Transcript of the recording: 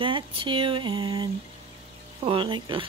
That too, and for like a